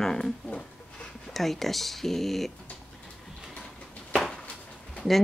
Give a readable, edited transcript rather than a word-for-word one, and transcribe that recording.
の。痛々しい。全